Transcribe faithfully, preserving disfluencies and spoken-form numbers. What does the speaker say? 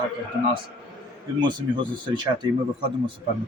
До нас, і мусимо його зустрічати, і ми виходимо, суперник.